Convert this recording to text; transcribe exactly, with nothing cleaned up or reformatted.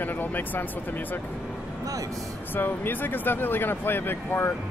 And it'll make sense with the music. Nice. So music is definitely going to play a big part.